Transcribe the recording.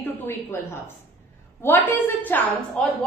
Into two equal halves. What is the chance or